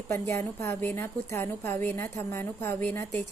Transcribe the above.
Paññānubhāvena buddhānubhāvena dhammānubhāvena.